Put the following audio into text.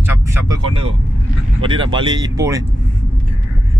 Sharper Corner. Kalau dia nak balik Ipoh ni.